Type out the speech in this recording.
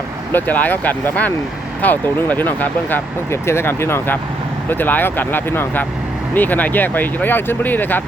รถจะหลายก็กันประมาณเท่าตัวหนึงเลยพี่น้องครับเบิ้งครับเบิ้งเปรียบเทียบกันพี่น้องครับรถจะหลายก็กันละพี่น้องครับนี่ขนาดแยกไประยองชลบุรีเลยครับ